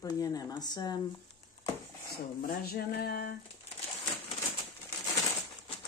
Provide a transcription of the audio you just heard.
Plněné masem, jsou mražené.